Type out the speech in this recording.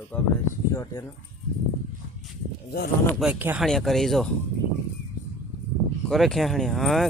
આપણે શોર્ટ એનો જો રોનકભાઈ ખેહાણિયા કરે, જો કરે ખેહાણિયા. હા.